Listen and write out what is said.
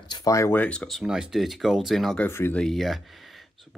Fireworks, got some nice dirty golds in. I'll go through the